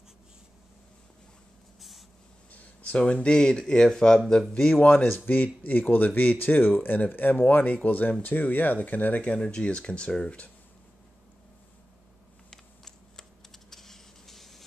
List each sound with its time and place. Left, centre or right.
1.8 s writing: centre
2.5 s speech: centre
4.7 s speech: left
9.3 s speech: centre
12.4 s typing: centre